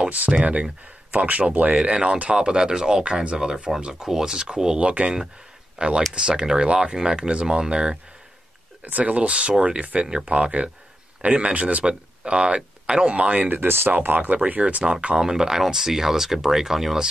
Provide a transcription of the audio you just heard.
Outstanding functional blade. And on top of that, there's all kinds of other forms of cool. It's just cool looking. I like the secondary locking mechanism on there. It's like a little sword that you fit in your pocket. I didn't mention this, but I don't mind this style pocket clip right here. It's not common, but I don't see how this could break on you unless